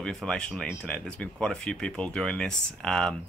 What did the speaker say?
Information on the internet. There's been quite a few people doing this.